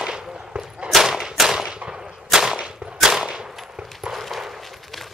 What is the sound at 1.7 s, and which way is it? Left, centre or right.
Gunshot, right.